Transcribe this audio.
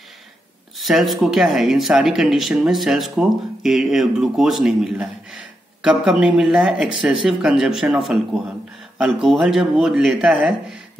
Sales को क्या है, इन सारी कंडीशन में सेल्स को ग्लूकोज नहीं मिल रहा है। कब कब नहीं मिल रहा है? Excessive consumption of alcohol. Alcohol जब वो लेता है।